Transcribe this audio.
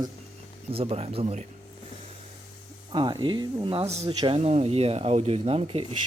Забираємо, занурюємо. І у нас, звичайно, є аудіодинаміки і ще.